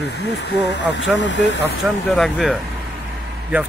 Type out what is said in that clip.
Ρυθμούς που αυξάνονται ραγδαία. Γι'